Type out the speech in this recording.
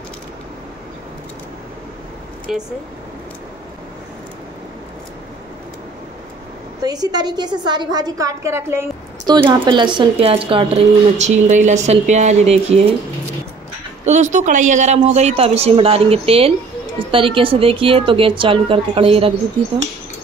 ऐसे। तो इसी तरीके से सारी भाजी काट के रख लेंगे। तो जहाँ पे लहसुन प्याज काट रही हूँ मैं, छील रही लहसुन प्याज, देखिए। तो दोस्तों कढ़ाई गर्म हो गई, तो अब इसी में डालेंगे तेल इस तरीके से देखिए। तो गैस चालू करके कढ़ाई रख दी थी। तो।